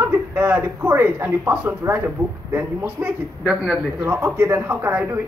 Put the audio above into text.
Have the courage and the passion to write a book, then you must make it. Definitely. I thought, okay, then how can I do it?